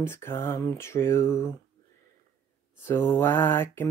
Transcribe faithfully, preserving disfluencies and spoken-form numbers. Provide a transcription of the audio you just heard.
Come true, so I can.